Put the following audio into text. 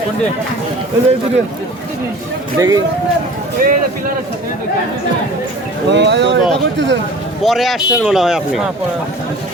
দেখি। পরে আসছেন মনে হয় আপনি।